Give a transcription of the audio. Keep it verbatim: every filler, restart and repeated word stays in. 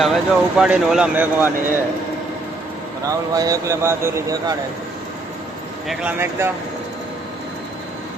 હવે જો ઉપાડીને ઓલા મેકવાની છે. રાહુલભાઈ એકલે બહાદુરી દેખાડે છે. એકલા મેક દો.